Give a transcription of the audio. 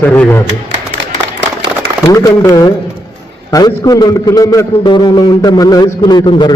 గారు. ఎందుకంటే high school 2 కిలోమీటర్ల దూరంలో ఉంటే మళ్ళీ హై స్కూల్ వేయటం జరగదు.